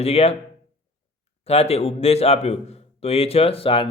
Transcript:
જગ્યા ખાતે ઉપદેશ આપ્યો? તો એ છે.